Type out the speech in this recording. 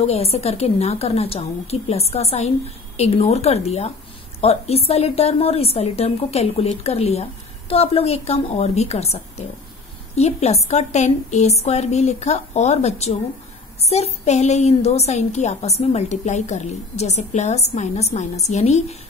लोग ऐसे करके ना करना चाहूँ कि प्लस का साइन इग्नोर कर दिया और इस वाले टर्म और इस वाले टर्म को कैलकुलेट कर लिया, तो आप लोग एक काम और भी कर सकते हो। ये प्लस का 10 a square भी लिखा और बच्चों सिर्फ पहले इन दो साइन की आपस में मल्टीप्लाई कर ली, जैसे plus minus minus, यानी।